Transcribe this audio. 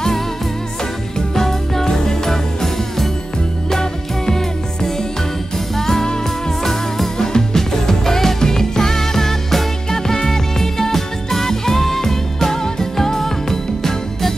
No, no, no, no, I never can say goodbye. Every time I think I've had enough, I start heading for the door. There's